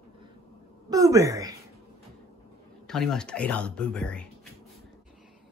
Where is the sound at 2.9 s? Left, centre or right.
Centre.